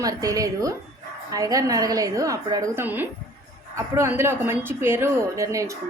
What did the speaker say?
మరి తెలియదు, అయ్యగారిని అడగలేదు. అప్పుడు అడుగుతాము. అప్పుడు అందులో ఒక మంచి పేరు నిర్ణయించుకుంటాం.